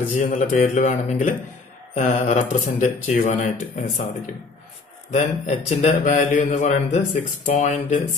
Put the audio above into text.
എന്നുള്ള പേരിൽ വേണമെങ്കിൽ റെപ്രസെന്റ് ചെയ്യുവാനായിട്ട് സാധിക്കും. Then എച്ചിന്റെ വാല്യൂ എന്ന് പറയുന്നത് 6.